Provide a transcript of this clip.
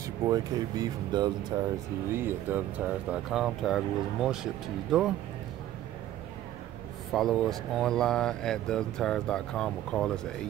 It's your boy KB from Dubs and Tires TV at dubsandtires.com. Tires, wheels, and more shipped to your door. Follow us online at dubsandtires.com or call us at 8.